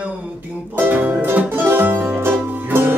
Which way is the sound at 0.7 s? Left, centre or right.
Right.